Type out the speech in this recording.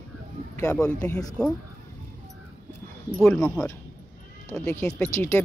क्या बोलते हैं इसको, गुलमोहर। तो देखिए इस पे चींटे।